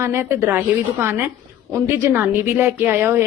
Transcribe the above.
ہے تے دراہے وی دکان ہے۔ اوہدی زنانی وی لے کے آیا ہویا۔